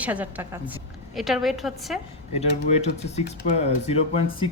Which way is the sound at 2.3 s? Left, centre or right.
Centre.